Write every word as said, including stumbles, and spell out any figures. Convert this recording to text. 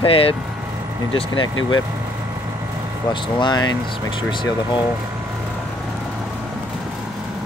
Head, new disconnect, new whip. Flush the lines, make sure we seal the hole.